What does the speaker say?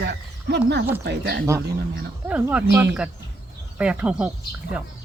วนมาวนไปแต่อันเดียวนี่เนาะแม่เนาะ เออ งวดก่อนก็ 866 เดี๋ยว